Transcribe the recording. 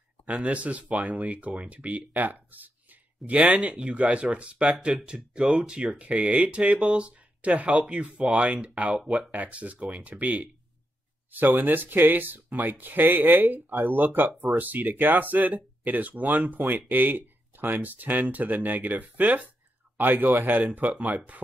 And this is finally going to be X. Again, you guys are expected to go to your Ka tables to help you find out what X is going to be. So in this case, my Ka, I look up for acetic acid. It is 1.8 times 10 to the negative fifth. I go ahead and put my